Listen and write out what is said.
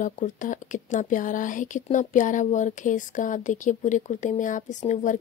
कुर्ता कितना प्यारा है, कितना प्यारा वर्क है इसका। आप देखिए पूरे कुर्ते में आप इसमें वर्क।